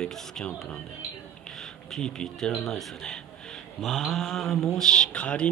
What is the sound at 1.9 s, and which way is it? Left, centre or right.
Speech, centre.